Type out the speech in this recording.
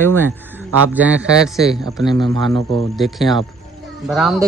हुए हैं, आप जाएं खैर से, अपने मेहमानों को देखें आप। बरामदे।